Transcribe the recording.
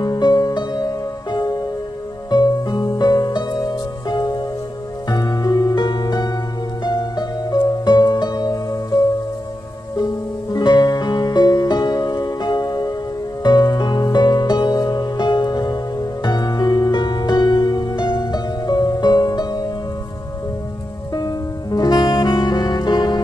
(no speech)